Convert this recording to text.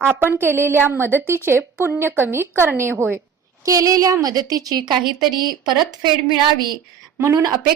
आपण केलेल्या मदतीचे पुण्य कमी करणे होय. केलेल्या मदतीची काहीतरी परतफेड मिळावी म्हणून.